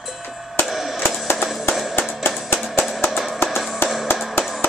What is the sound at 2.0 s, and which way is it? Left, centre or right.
Music, left.